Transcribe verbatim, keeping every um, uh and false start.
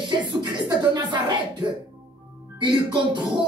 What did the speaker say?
Jésus-Christ de Nazareth, il contrôle.